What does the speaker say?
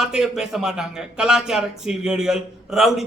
வார்த்தைகள் பேச மாட்டாங்க. கலாச்சார சீர்கேடுகள், ரவுடி.